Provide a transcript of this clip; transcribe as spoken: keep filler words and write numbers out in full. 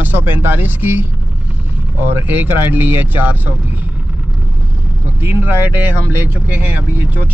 सौ पैंतालीस की और एक राइड ली है चार सौ की। तो तीन राइडें हम ले चुके हैं, अभी ये चौथी।